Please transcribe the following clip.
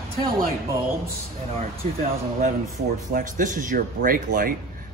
Tail light bulbs in our 2011 Ford Flex. This is your brake light.